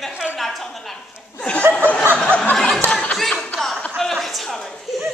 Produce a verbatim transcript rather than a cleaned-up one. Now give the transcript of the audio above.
The whole night on the lamprey. You don't drink, darling. Oh, look, darling.